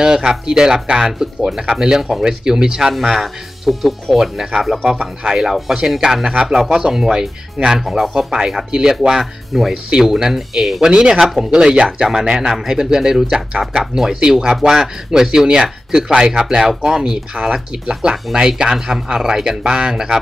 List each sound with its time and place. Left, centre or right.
0.0 s speech: centre
7.8 s speech: centre
9.8 s speech: centre
10.9 s speech: right
12.0 s speech: centre